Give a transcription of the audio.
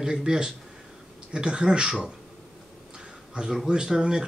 Ликбез – это хорошо. А с другой стороны,